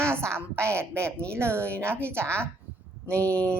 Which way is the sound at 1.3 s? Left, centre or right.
Right.